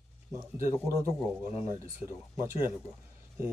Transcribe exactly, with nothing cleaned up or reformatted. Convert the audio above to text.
まあ、出所はどこかわからないですけど、間違いなく、え